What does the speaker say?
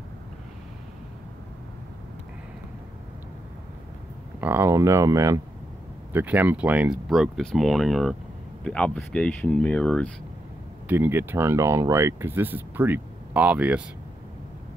I don't know, man. The chemplanes broke this morning, or the obfuscation mirrors didn't get turned on right, because this is pretty obvious.